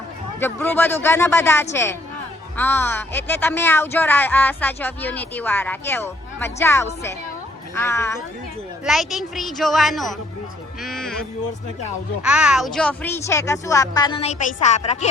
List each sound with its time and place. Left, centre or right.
0.3 s a woman's voice: centre; by 15.1 s left